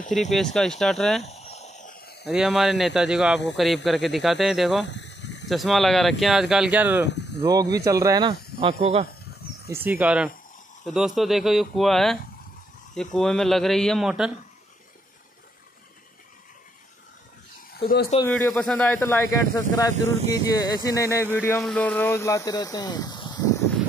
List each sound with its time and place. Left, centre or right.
0.3 s speech: centre
1.2 s a sound: left
2.2 s speech: centre
4.8 s a sound: left
5.5 s speech: centre
7.1 s speech: left
7.4 s speech: centre
9.7 s speech: centre
17.7 s speech: left
18.2 s speech: centre